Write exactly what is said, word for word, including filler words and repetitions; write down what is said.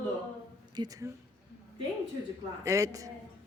Yeter. Değil mi çocuklar? Evet.